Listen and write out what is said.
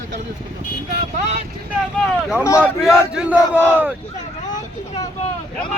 జిందాబాద్ జిందాబాద్. MRPS జిందాబాద్. జిందాబాద్.